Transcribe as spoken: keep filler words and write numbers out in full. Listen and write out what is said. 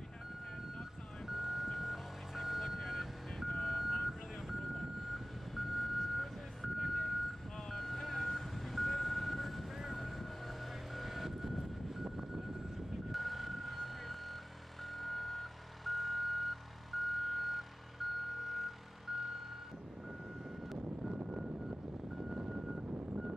We haven't had enough time to fully take a look at it and uh, on really on the robot. For this second uh, pass, we place the burnt barrel on our right hand. That's what you pick it straight.